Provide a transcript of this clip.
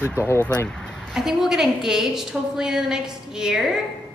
Shoot the whole thing. I think we'll get engaged hopefully in the next year.